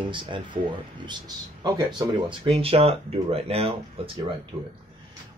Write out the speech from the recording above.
And 4 uses. Okay, somebody wants a screenshot, do it right now. Let's get right to it.